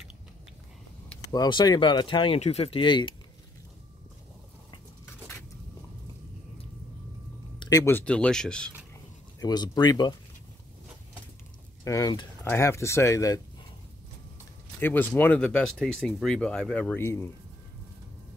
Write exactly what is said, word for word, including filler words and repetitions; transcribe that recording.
Well, I was saying about Italian two fifty-eight. It was delicious. It was Breba. And I have to say that it was one of the best tasting Breba I've ever eaten.